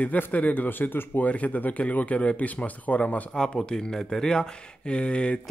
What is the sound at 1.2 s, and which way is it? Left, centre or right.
Speech, left.